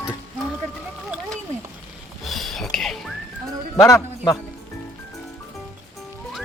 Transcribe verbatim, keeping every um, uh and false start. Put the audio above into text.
Okay, ബാടാ ബാ.